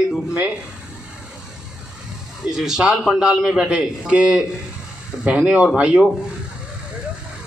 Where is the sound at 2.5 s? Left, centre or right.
Centre.